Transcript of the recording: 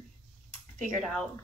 Figured out.